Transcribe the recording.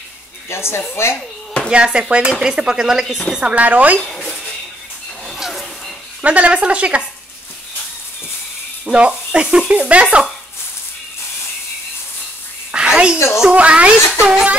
Ya se fue. Ya se fue bien triste porque no le quisiste hablar hoy. Mándale beso a las chicas. No. Beso. Ay, tú, ay, tú.